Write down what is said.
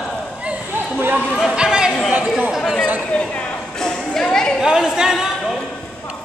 Come on, y'all get inside. All right. Inside the cone. Inside the cone. Y'all ready? Y'all understand now?